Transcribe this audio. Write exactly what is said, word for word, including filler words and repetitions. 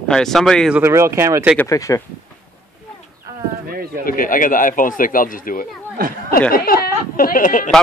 All right, somebody who's with a real camera, take a picture. Uh, Okay, I got the iPhone six. I'll just do it. Yeah.